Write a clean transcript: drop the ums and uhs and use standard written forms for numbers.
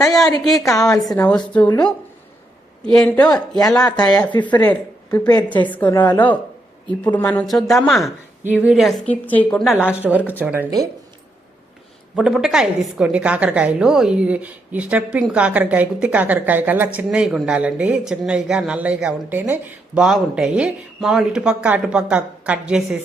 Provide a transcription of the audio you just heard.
తయారీకి కావాల్సిన వస్తువులు ఏంటో, ఎలా ప్రిపేర్ చేసుకోవాలో ఇప్పుడు మనం చూద్దామా. ఈ వీడియో స్కిప్ చేయకుండా లాస్ట్ వరకు చూడండి. బుట్ట బుట్టకాయలు తీసుకోండి. కాకరకాయలు ఈ స్టఫింగ్ కాకరకాయ, గుత్తి కాకరకాయ కల్లా చిన్నవిగా ఉండాలండి. చిన్నవిగా నల్లయిగా ఉంటేనే బాగుంటాయి. మామూలు ఇటుపక్క అటుపక్క కట్ చేసేసి.